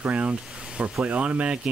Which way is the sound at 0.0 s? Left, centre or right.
Right.